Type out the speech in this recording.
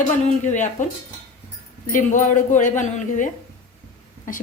बनवून घेऊया आपण. लिंबू आवड गोळे बनवून घेऊया. असे.